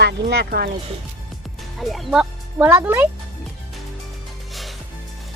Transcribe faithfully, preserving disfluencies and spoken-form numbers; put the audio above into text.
ભાગી નાખવાની છે. અલ્યા, બ- બોલાતું નહીં.